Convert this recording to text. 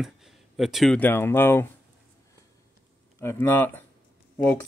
The two down low. I've not woke